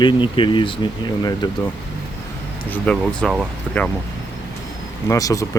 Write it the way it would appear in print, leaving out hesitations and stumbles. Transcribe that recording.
Клініки різні, і вона йде до ЖД вокзала прямо. Наша зупинка.